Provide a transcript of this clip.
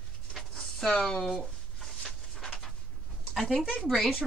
So I think they range from